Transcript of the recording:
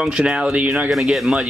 functionality. You're not going to get much.